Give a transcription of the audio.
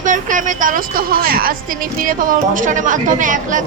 Cyber ক্রাইমের দ্বারস্থ হওয়ায় আজ তিনি ফিরে পাওয়া অনুষ্ঠানের মাধ্যমে 1 লাখ।